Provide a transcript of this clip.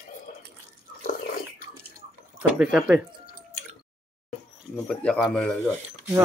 Kape-kape. Numpat ya camera lo.